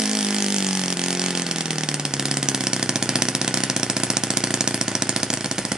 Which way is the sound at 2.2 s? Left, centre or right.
Right.